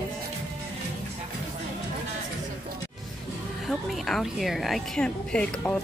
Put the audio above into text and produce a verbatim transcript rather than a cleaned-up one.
Help me out here. I can't pick all.